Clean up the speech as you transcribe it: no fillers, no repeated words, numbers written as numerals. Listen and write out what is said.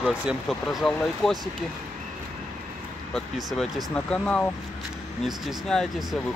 Всем, кто прожал лайкосики. Подписывайтесь на канал. Не стесняйтесь, вы.